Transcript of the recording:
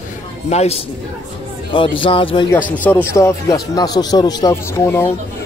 Nice designs, man. You got some subtle stuff. You got some not so subtle stuff that's going on.